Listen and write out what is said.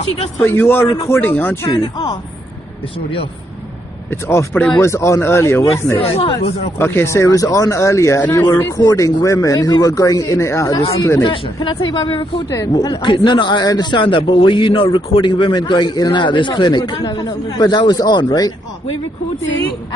But you are recording, aren't you? It's already off. It's off, but it was on earlier, wasn't it? It was. Okay, so it was on earlier, and you were recording women who were going in and out of this clinic. Can I tell you why we're recording? No, I understand that, but were you not recording women going in and out of this clinic? No, we're not recording. But that was on, right? We're recording.